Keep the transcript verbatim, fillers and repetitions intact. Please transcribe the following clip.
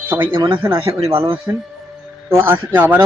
সবাই কেমন আছেন? আশা করি ভালো আছেন। তো আজকে আবারও।